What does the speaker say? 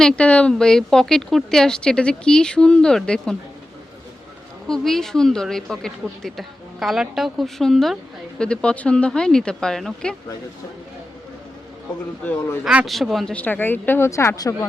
একটা পকেট কুর্তি আসছে, এটা যে কি সুন্দর দেখুন, খুবই সুন্দর এই পকেট কুর্তিটা, কালারটাও খুব সুন্দর, যদি পছন্দ হয় নিতে পারেন। ওকে, 850 টাকা। এটা হচ্ছে 850।